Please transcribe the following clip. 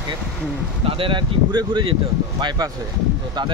তাদের আর কি ঘুরে ঘুরে যেতে হতো বাইপাস হয়ে। তো তাদের।